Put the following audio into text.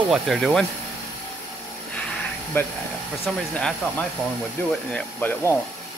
What they're doing, but for some reason I thought my phone would do it, but it won't.